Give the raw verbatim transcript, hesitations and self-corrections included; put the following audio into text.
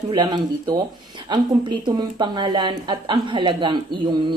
Mo lamang dito ang kumpleto mong pangalan at ang halagang iyong.